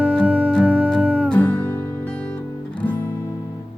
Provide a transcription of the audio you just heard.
(no speech)